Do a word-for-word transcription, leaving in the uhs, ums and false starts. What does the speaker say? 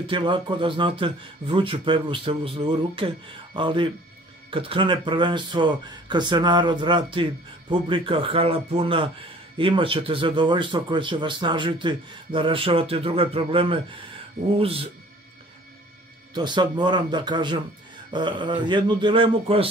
Biti lako, da znate, vruću peglu ste uzeli u ruke, ali kad krene prvenstvo, kad se narod vrati, publika, hala puna, imat ćete zadovoljstvo koje će vas snažiti da rešavate druge probleme uz, to sad moram da kažem, jednu dilemu koja